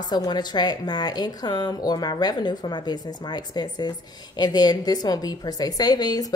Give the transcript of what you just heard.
Also want to track my income or my revenue for my business, my expenses. And then this won't be per se savings, but